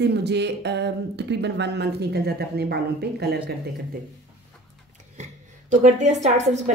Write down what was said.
मुझे तकरीबन 1 मंथ निकल जाता है अपने बालों पे कलर करते करते। तो करते हैं स्टार्ट। सबसे पहले।